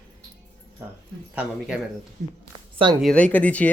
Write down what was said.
हां, थांबा, मी कॅमेरा जातो. सांग, ही रई कधीची आहे?